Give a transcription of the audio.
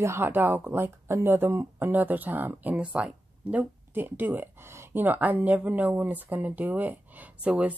A hot dog like another time, and it's like, nope, didn't do it. You know, I never know when it's going to do it. So it's